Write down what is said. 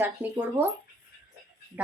চাটনি করব।